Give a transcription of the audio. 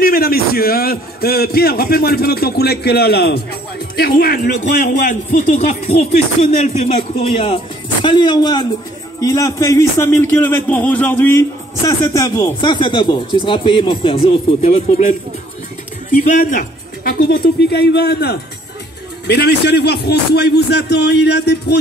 Mesdames, messieurs, hein. Pierre, rappelle-moi le prénom de ton collègue que là. Erwan, le grand Erwan, photographe professionnel de Macouria. Salut Erwan. Il a fait 800 000 km pour aujourd'hui. Ça, c'est un bon. Ça, c'est un bon. Tu seras payé, mon frère. Zéro faute. Il n'y a pas de problème. Ivan, à comment ton pic, Ivan? Mesdames, messieurs, allez voir François, il vous attend. Il a des produits.